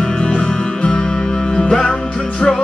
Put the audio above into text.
Ground control.